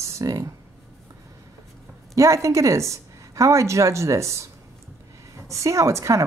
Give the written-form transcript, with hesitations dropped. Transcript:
See. Yeah, I think it is. How I judge this. See how it's kind of